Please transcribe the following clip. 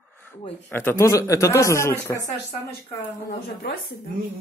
Ой. Это тоже Да, самочка, жутко. Саш, самочка. Она уже просит, да?